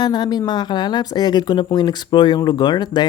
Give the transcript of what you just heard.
Namin, mga kalalabs, ay agad ko na pong in-explore yung lugar at dahil